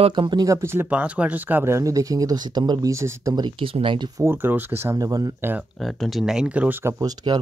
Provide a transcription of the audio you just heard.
Company का पिछले 5 quarters का आप रेवेन्यू देखेंगे तो सितंबर 20 से सितंबर 21 में 94 करोड़ के सामने 129 करोड़ का पोस्ट किया और।